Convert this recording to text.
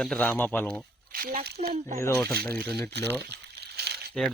అంటే రామాఫలం ఏదో ఒకటి ఉంటుంది ఈ రెండిట్లో.